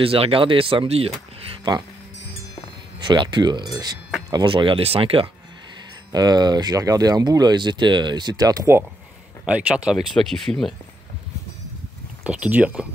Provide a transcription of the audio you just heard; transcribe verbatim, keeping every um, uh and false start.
Les ai regardés samedi. Enfin, je regarde plus. Euh, avant, je regardais cinq heures. Euh, j'ai regardé un bout, là, ils étaient, ils étaient à trois. Avec quatre avec ceux qui filmaient. Pour te dire, quoi.